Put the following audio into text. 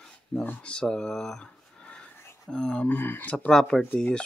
no, sa property.